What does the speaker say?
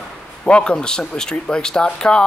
Welcome to simplystreetbikes.com.